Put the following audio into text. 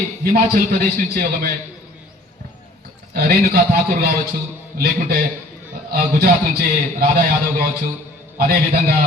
హిమాచల్ ప్రదేశ్ నుంచి ఒక రేణుకా ఠాకూర్ కావచ్చు, లేకుంటే గుజరాత్ నుంచి రాధా యాదవ్ కావచ్చు, అదే విధంగా.